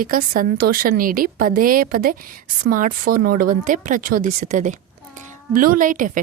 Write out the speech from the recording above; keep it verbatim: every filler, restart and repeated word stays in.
ಸಂತೋಷ ನೀಡಿ ಪದೇ ಪದೇ ಸ್ಮಾರ್ಟ್ಫೋನ್ ನೋಡುವಂತೆ ಪ್ರಚೋದಿಸುತ್ತದೆ. Blue light effect.